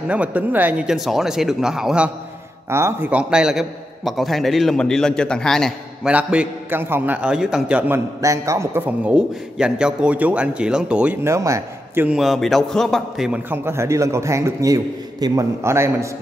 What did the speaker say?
Nếu mà tính ra như trên sổ này sẽ được nợ hậu ha. Đó, thì còn đây là cái bậc cầu thang để đi lên, mình đi lên trên tầng 2 nè. Và đặc biệt căn phòng này ở dưới tầng trệt mình đang có một cái phòng ngủ dành cho cô chú anh chị lớn tuổi. Nếu mà chân bị đau khớp á, thì mình không có thể đi lên cầu thang được nhiều, thì mình ở đây mình.